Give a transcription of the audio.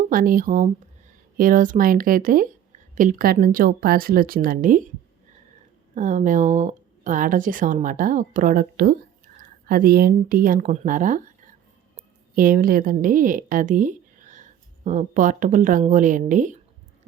Money home. ఈరోజు మా ఇంటికైతే ఫ్లిప్కార్ట్ నుంచి ఒక పార్సిల్ వచ్చిందండి. మేము ఆర్డర్ చేసామన్నమాట ఒక ప్రోడక్ట్. అది ఏంటి అనుకుంటున్నారా? ఏమి లేదండి, అది పోర్టబుల్ రంగోలీ అండి.